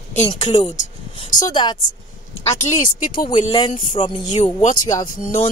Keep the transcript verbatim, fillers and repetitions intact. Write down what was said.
Include, so that at least people will learn from you what you have known.